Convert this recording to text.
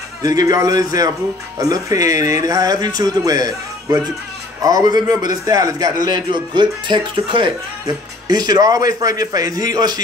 Just give y'all a little example, a little pin in it, however you choose to wear it. But you always remember, the stylist got to land you a good texture cut. He should always frame your face. He or she.